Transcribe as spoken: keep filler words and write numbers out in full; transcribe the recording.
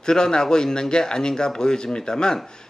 드러나고 있는 게 아닌가 보여집니다만.